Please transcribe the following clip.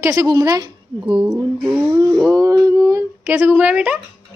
कैसे घूम रहा है, गोल गोल गोल गोल, कैसे घूम रहा है बेटा?